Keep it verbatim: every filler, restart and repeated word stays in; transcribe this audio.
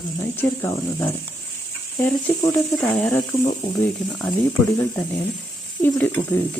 ചേർക്കാവുന്നതാണ്. ഇറച്ചിക്കൂട്ടൊക്കെ തയ്യാറാക്കുമ്പോൾ ഉപയോഗിക്കുന്ന അതേ പൊടികൾ തന്നെയാണ് ഇവിടെ ഉപയോഗിക്കുന്നത്.